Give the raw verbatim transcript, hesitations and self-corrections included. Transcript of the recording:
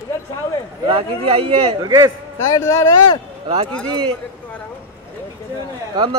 राखी जी आइए। Durgesh. Side side. राखी जी कम।